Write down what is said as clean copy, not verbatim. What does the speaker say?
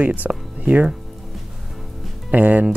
It's up here. And